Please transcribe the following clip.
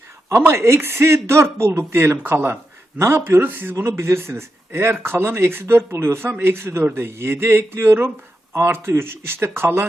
Ama eksi 4 bulduk diyelim kalan. Ne yapıyoruz? Siz bunu bilirsiniz. Eğer kalanı eksi 4 buluyorsam eksi 4'e 7 ekliyorum. Artı 3. İşte kalan.